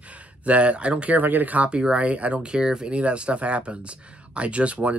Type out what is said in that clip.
That I don't care if I get a copyright. I don't care if any of that stuff happens. I just wanted